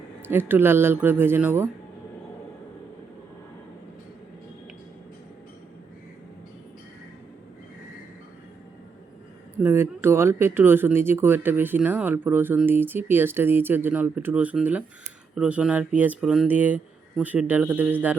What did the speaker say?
একটু লাল লাল করে ভেজে নেবো। একটু অল্প একটু রসুন দিয়েছি, খুব একটা বেশি না, অল্প রসুন দিয়েছি। পেঁয়াজটা দিয়েছি, ওর জন্য অল্প একটু রসুন দিলাম। রসুন আর পেঁয়াজ ফোড়ন দিয়ে মুসুরির ডাল খেতে বেশ দারুণ।